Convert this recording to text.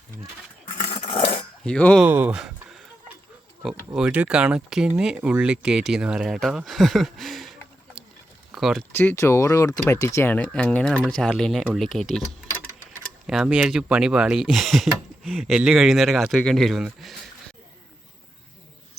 അയ്യോ, ഒരു കണക്കിന് ഉള്ളി കയറ്റി എന്ന് പറയാം കേട്ടോ. കുറച്ച് ചോറ് കൊടുത്ത് പറ്റിച്ചാണ്. അങ്ങനെ നമ്മൾ ചാർലിനെ ഉള്ളി കയറ്റി. ഞാൻ വിചാരിച്ചു പണി പാളി, എല്ല് കഴിയുന്നവരെ കാത്തു നിൽക്കേണ്ടി വരുമെന്ന്.